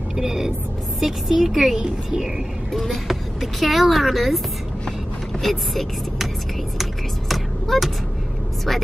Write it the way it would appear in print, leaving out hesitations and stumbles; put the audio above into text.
It is 60 degrees here in the Carolinas. It's 60. That's crazy at Christmas time. What? This weather.